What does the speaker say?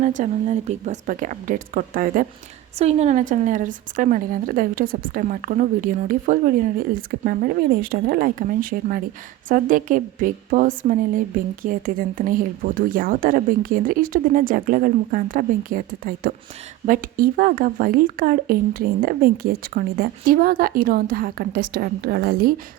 ನನ್ನ ಚಾನಲ್ನಲ್ಲಿ big boss ಬಗ್ಗೆ ಅಪ್ಡೇಟ್ಸ್ ಕೊಡ್ತಾ ಇದೆ. ಸೊ ಇನ್ನು ನನ್ನ ಚಾನಲ್ ಯಾರು ಸಬ್ಸ್ಕ್ರೈಬ್ ಮಾಡಿಲ್ಲ ಅಂದರೆ ದಯವಿಟ್ಟು ಸಬ್ಸ್ಕ್ರೈಬ್ ಮಾಡಿಕೊಂಡು ವಿಡಿಯೋ ನೋಡಿ, ಫುಲ್ ವಿಡಿಯೋ ನೋಡಿ, ಇಲ್ಲಿ ಸ್ಕಿಪ್ ಮಾಡಬೇಡಿ. ವಿಡಿಯೋ ಇಷ್ಟ ಅಂದರೆ like, comment, share ಮಾಡಿ. ಸದ್ಯಕ್ಕೆ ಬಿಗ್ ಬಾಸ್ ಮನೇಲಿ ಬೆಂಕಿ ಹತ್ತಿದೆ ಅಂತಲೇ ಹೇಳ್ಬೋದು. ಯಾವ ಥರ ಬೆಂಕಿ ಅಂದರೆ, ಇಷ್ಟು ದಿನ ಜಗಳಗಳ ಮುಖಾಂತರ ಬೆಂಕಿ ಹತ್ತುತ್ತಾಯಿತು. ಬಟ್ ಇವಾಗ ವೈಲ್ಡ್ ಕಾರ್ಡ್ ಎಂಟ್ರಿಯಿಂದ ಬೆಂಕಿ ಹಚ್ಕೊಂಡಿದೆ. ಇವಾಗ ಇರುವಂತಹ ಕಂಟೆಸ್ಟೆಂಟ್ಗಳಲ್ಲಿ.